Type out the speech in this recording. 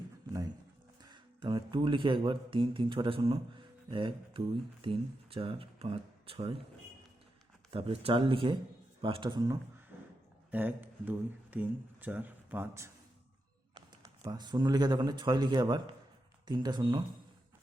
9। তার মানে 2 লিখে একবার 3 3 6টা 0, 1 2 3 4 5 6, তারপরে 4 লিখে 5টা 0, 1 2 3 4 5 5, 0 লিখে দোকানে 6 লিখে আবার 3টা 0।